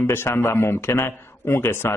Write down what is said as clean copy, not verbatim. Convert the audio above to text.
بشن و ممکنه اون قسمت.